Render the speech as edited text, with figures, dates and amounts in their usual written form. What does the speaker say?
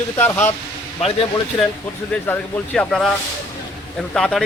তার হাত বাড়িতে বলেছিলেন, প্রতিশ্রুতি দিয়েছে, তাদেরকে বলছি আপনারা একটু তাড়াতাড়ি।